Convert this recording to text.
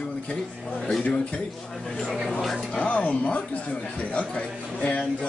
Doing Kate? Are you doing Kate? Oh, Mark is doing Kate. Okay. And